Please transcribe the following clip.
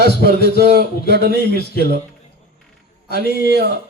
स्पर्धेचं उद्घाटनही मीच केलं आणि.